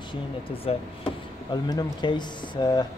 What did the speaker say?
Machine. It is a aluminum case.